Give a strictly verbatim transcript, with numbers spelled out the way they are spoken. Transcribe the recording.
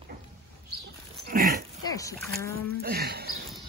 There she comes.